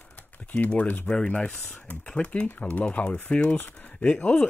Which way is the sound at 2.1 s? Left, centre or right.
Left.